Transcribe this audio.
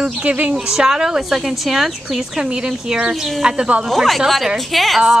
Giving Shadow a second chance, please come meet him here at the Baldwin Park Shelter. I got a kiss.